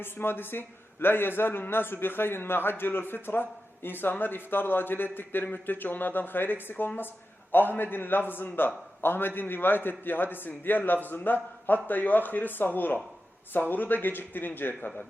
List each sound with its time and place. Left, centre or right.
0.0 s a man's voice: left